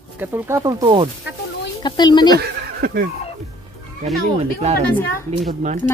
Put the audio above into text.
Katul-katul tuod. Katuloy. Katul man eh. Kani lingon di klaro. Linggod man.